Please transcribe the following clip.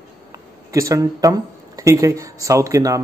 किसंटम, ठीक है, साउथ के नाम।